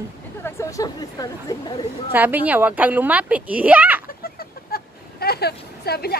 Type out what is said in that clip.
Ito nag-social distancing na rin. Sabi niya, huwag kang lumapit. Iya! Sabi niya,